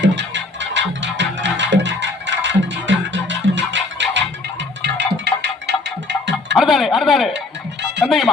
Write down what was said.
அடுத்தாரு அடுத்தாரு. தம்பிங்கம்மா.